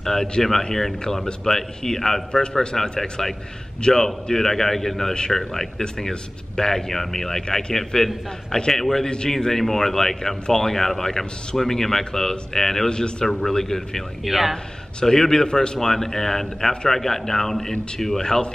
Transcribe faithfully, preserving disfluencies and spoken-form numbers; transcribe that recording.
uh, gym out here in Columbus. But he, uh, first person I would text, like, Joe, dude, I gotta get another shirt. Like, this thing is baggy on me. Like, I can't fit, Awesome. I can't wear these jeans anymore. Like, I'm falling out of, like, I'm swimming in my clothes. And it was just a really good feeling, you know? Yeah. So he would be the first one. And after I got down into a healthy